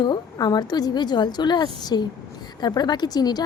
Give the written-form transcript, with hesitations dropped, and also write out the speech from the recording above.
আমার তো জিভে জল চলে আসছে। তারপরে বাকি চিনিটা।